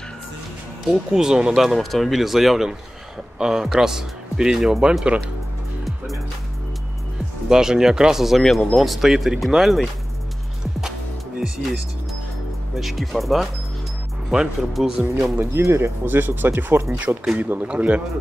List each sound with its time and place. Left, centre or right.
1.1 s speech: centre
7.4 s speech: centre
11.3 s speech: centre
14.3 s speech: centre
15.3 s speech: right